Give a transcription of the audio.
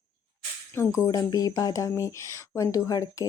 ಗೋಡಂಬಿ, ಬಾದಾಮಿ, ಒಂದು ಅಡಿಕೆ.